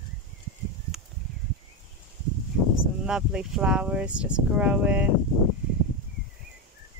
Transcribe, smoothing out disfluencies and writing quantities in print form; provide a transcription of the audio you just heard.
Some lovely flowers just growing.